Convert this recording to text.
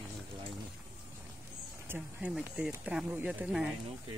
កន្លែងនេះ ចាហើយមិនទៀតត្រាំរួចយកទៅណា? នោះគេ។